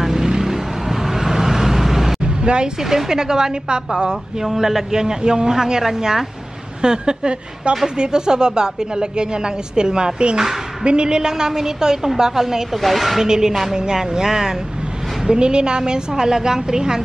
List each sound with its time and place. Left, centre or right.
0.0 s vehicle: centre
2.2 s a sound: right
2.8 s a woman's voice: centre
4.5 s a woman's voice: centre
12.7 s a woman's voice: centre
13.2 s a woman's voice: centre
15.2 s a woman's voice: right